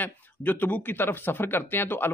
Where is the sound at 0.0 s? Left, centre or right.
Left.